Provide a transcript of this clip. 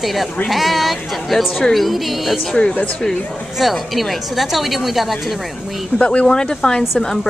Stayed up packed and did a little reading. That's true. That's true. That's true. So anyway, so that's all we did when we got back to the room. But we wanted to find some umbrellas.